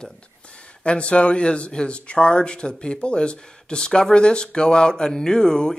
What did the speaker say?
And so his charge to people is discover this, go out anew.